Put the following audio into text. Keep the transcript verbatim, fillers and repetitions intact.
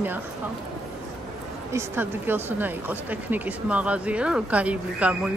ნახავ. ისეთ ადგილს უნდა იყოს ტექნიკის მაღაზია, რომ გაივლი გამოივლი.